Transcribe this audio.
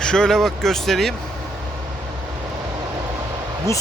Şöyle bak göstereyim. Bu